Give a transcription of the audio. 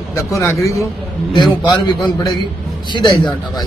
धक्को ना करी दूं, तेरे पार भी कोन पड़ेगी, सीधा ही जाटा भाई।